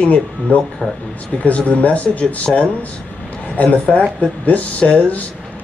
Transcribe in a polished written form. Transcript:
At milk cartons because of the message it sends and the fact that this says